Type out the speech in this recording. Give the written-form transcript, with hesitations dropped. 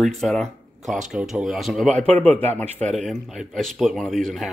Greek feta, Costco, totally awesome. I put about that much feta in. I split one of these in half.